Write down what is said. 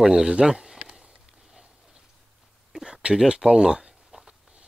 Поняли, да? Чудес полно.